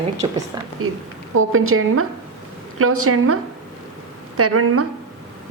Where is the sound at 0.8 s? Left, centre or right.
Right.